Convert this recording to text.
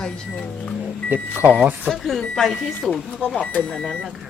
โชว์ เดี๋ยวขอ ก็คือไปที่ศูนย์เขาก็บอกเป็นอันนั้นแหละค่ะ